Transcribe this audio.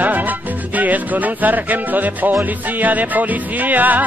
10 con un sargento de policía, de policía.